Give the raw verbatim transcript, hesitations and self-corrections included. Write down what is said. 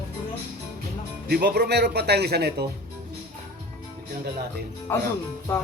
Di ba bro, meron pa tayong isa nito? Tinanggal natin. Andun, sa.